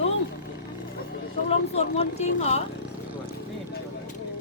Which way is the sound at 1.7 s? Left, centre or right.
Centre.